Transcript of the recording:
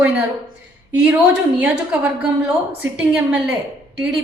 పోయినారు. ఈరోజు నియోజకవర్గంలో sitting MLA TDP.